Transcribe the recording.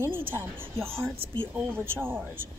Anytime your hearts be overcharged.